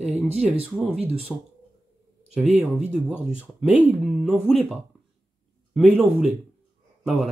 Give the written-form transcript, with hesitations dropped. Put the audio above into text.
Il me dit, j'avais souvent envie de sang. J'avais envie de boire du sang. Mais il n'en voulait pas. Mais il en voulait. Bah voilà.